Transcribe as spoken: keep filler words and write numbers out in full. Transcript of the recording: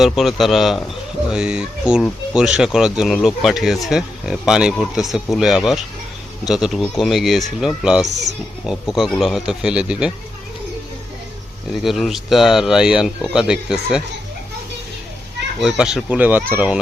তারপরে তারা ওই পুল পরিষ্কার করার জন্য লোক পাঠিয়েছে, পানি ভরতেছে পুলে আবার, যতটুকু কমে গিয়েছিল, প্লাস পোকাগুলো হয়তো ফেলে দিবে। এদিকে রুশদা আর রাইয়ান পোকা দেখতেছে। ওই পাশের পুলে বাচ্চারা মনে।